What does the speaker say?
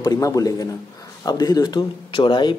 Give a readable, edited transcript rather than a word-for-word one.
परिमा बोलेंगे ना। अब देखिए दोस्तों, चौड़ाई।